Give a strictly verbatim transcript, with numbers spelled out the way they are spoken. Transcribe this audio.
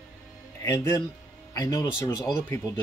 And then I noticed there was other people did.